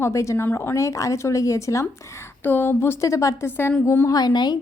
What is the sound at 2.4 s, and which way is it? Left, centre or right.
A woman's voice, left.